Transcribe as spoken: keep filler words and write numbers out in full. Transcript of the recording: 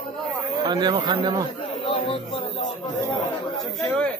خندمو خندمو.